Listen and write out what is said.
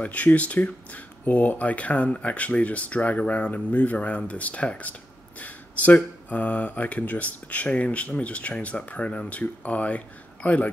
I choose to, or I can actually just drag around and move around this text. So I can just change, let me just change that pronoun to I. I like.